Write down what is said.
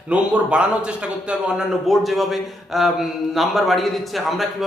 নম্বর বাড়ানোর চেষ্টা করতে হবে। অন্যান্য বোর্ড যেভাবে নাম্বার বাড়িয়ে দিচ্ছে, আমরা কীভাবে